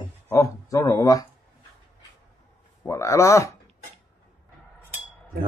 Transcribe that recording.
好，招手吧，我来了啊！你看。